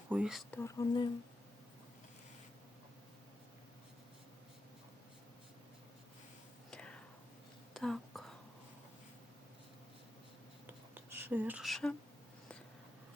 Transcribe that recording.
Другої сторони. Так, тут ширше.